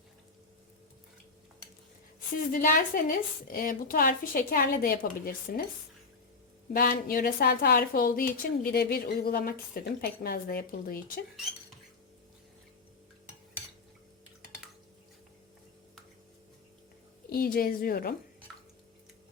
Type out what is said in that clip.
Siz dilerseniz bu tarifi şekerle de yapabilirsiniz. Ben yöresel tarif olduğu için birebir uygulamak istedim, pekmezle yapıldığı için. İyice eziyorum.